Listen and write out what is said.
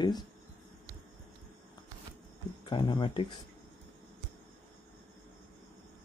Is the kinematics.